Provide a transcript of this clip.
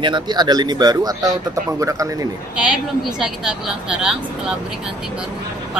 Ini nanti ada lini baru atau tetap menggunakan ini nih? Kayaknya belum bisa kita bilang sekarang, setelah break nanti baru.